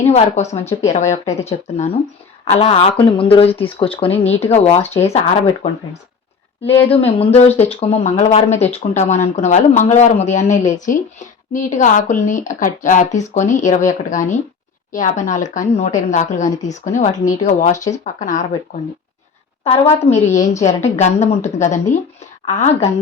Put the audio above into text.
వారి కోసం అని చెప్పి 21 అయితే చెప్తున్నాను. అలా ఆకుల్ని ముందు రోజు తీసుకొచ్చుకొని నీట్గా వాష్ చేసి ఆరబెట్టుకోండి ఫ్రెండ్స్. లేదు మేము ముందు రోజు తెచ్చుకోము, మంగళవారమే తెచ్చుకుంటాము అని అనుకున్న వాళ్ళు మంగళవారం ఉదయాన్నే లేచి నీట్గా ఆకుల్ని తీసుకొని 21 కానీ 54 కానీ 108 ఆకులు కానీ తీసుకొని వాటిని నీట్గా వాష్ చేసి పక్కన ఆరబెట్టుకోండి. తర్వాత మీరు ఏం చేయాలంటే గంధం ఉంటుంది కదండి, ఆ గంధం.